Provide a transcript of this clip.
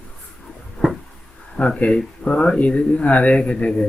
Okay, இப்போ இதுக்கு அதே கேட்டகரி.